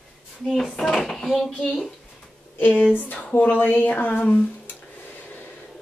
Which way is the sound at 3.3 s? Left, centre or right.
Left.